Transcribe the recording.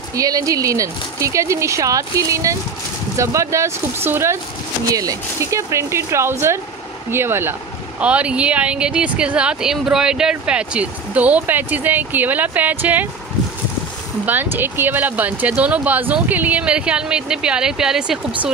ये लें जी लीनन, ठीक है जी, निशात की लीनन, ज़बरदस्त खूबसूरत, ये लें, ठीक है, प्रिंटेड ट्राउज़र ये वाला। और ये आएंगे जी इसके साथ एम्ब्रॉयडर्ड पैचेस, दो पैचेस हैं, एक ये वाला पैच है बंच, एक ये वाला बंच है। दोनों बाजुओं के लिए मेरे ख्याल में इतने प्यारे प्यारे से खूबसूरत।